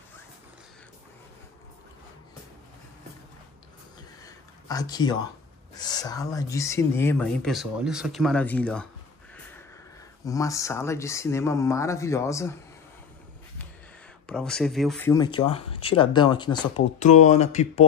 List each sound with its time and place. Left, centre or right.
4.2 s a sound: centre
5.8 s speech: centre
10.2 s speech: centre
14.2 s speech: centre; by 17.8 s left